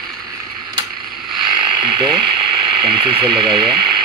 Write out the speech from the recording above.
दो pencil cell लगा हुआ है।